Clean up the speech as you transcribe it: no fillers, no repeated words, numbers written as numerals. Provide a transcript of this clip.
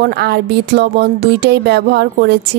আর bit লবণ দুইটাই ব্যবহার করেছি।